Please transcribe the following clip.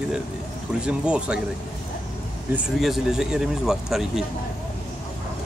Giderdi. Turizm bu olsa gerek. Bir sürü gezilecek yerimiz var tarihi.